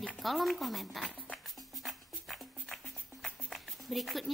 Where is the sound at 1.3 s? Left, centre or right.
Centre.